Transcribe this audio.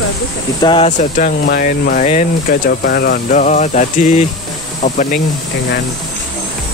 Kita sedang main-main ke Coban Rondo. Tadi opening dengan.